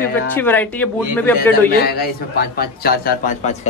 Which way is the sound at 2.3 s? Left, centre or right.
Left.